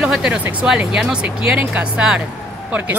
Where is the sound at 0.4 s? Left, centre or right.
Centre.